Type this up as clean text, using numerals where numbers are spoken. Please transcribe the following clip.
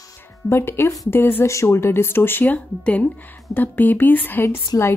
But if there is a shoulder dystocia, then the baby's head